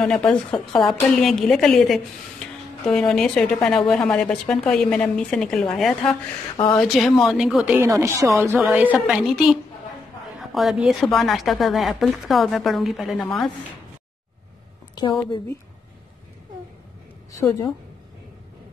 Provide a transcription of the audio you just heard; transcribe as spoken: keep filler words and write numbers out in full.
इन्होंने एप्पल्स ख़राब कर लिए हैं, गीले कर लिए थे, तो इन्होंने स्वेटर पहना हुआ है हमारे बचपन का, ये मैंने अम्मी से निकलवाया था। और जो है मॉर्निंग होते ही इन्होंने शॉल्स वगैरह ये सब पहनी थी। और अब ये सुबह नाश्ता कर रहे हैं एप्पल्स का, और मैं पढ़ूंगी पहले नमाज। क्या हुआ बेबी, सो जाओ।